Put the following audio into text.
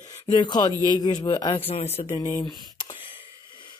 They're called Jaegers, but I accidentally said their name.